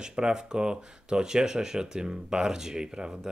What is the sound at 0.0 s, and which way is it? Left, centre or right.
Speech, right.